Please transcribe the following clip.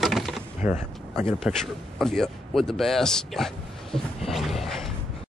Here, I get a picture of you with the bass.